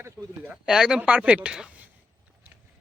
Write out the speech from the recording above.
একদম পারফেক্ট।